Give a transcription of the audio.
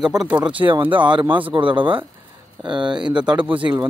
அதுக்கப்புறம் தொடர்ச்சியாக வந்து 6 மாதத்துக்கு ஒரு தடவை இந்த தடுப்பூசிகள் வந்து.